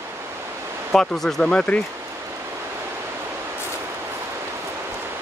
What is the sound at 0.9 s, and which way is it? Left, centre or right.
Speech, centre.